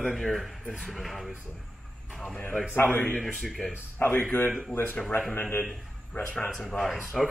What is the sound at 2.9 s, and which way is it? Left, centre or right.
Speech, left.